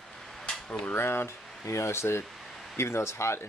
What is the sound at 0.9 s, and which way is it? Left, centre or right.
Speech, left.